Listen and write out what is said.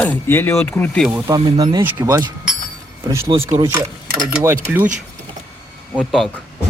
Еле открутив, отам і на нички, бач, прийшлось, короче, продівати ключ. Отак.